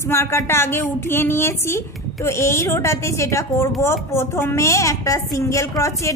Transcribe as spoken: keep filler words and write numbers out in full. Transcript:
মার্কারটা আগে উঠিয়ে নিয়েছি। তো এই রোটাতে যেটা করব, প্রথমে একটা সিঙ্গেল ক্রচেট।